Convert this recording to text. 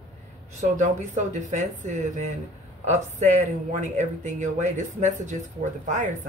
So don't be so defensive and upset and wanting everything your way. This message is for the fire sign.